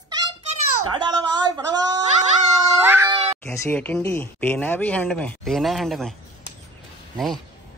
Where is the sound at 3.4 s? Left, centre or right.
Centre.